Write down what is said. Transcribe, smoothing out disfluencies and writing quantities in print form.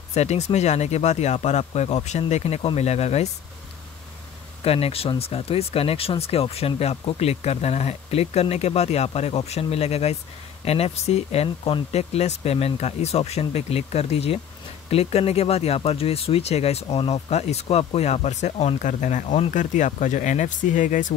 Settings में जाने के बाद यहाँ पर आपको एक ऑप्शन देखने को मिलेगा गाइस कनेक्शंस का। तो इस कनेक्शंस के ऑप्शन पे आपको क्लिक कर देना है। क्लिक करने के बाद यहाँ पर एक ऑप्शन मिलेगा guys NFC and contactless payment का, इस ऑप्शन पे क्लिक कर दीजिए। क्लिक करने के बाद यहाँ पर जो ये स्विच है guys on off का, इसको आपको यहाँ पर से ऑन कर देना है। ऑन करती आपका जो NFC है गाइस।